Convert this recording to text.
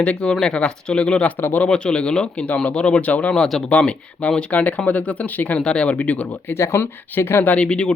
দেখতে পারবেন একটা রাস্তা চলে গেলো, রাস্তাটা বরাবর চলে গেলো, কিন্তু আমরা বরাবর যাবো না, আমরা যাবো বামে। বামে যে কারেন্টের খাম্বা দেখতে পাচ্ছেন সেখানে দাঁড়িয়ে আবার ভিডিও করবো। এই যে এখন সেখানে দাঁড়িয়ে ভিডিও।